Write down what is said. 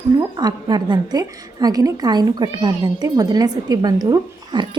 ಹಾಕ್ಬಾರ್ದಂತೆ, ಹಾಗೆಯೇ ಕಾಯಿನೂ ಕಟ್ಟಬಾರ್ದಂತೆ. ಮೊದಲನೇ ಸತಿ ಬಂದವರು ಹರಕೆ.